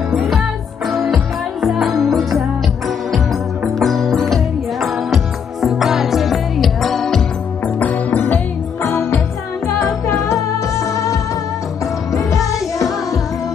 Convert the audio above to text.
राज काळजान म्हज्या दर्या सुखाचे दर्या.